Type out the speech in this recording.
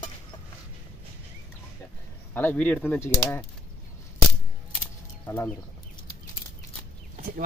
அதெல்லாம் வீடியோ எடுத்துன்னு வச்சுக்கோங்க, நல்லா இருந்திருக்கும்.